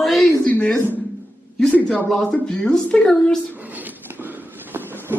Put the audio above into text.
Craziness, you seem to have lost a few stickers.